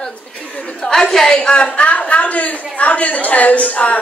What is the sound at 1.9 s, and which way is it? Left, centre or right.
A woman's voice, left.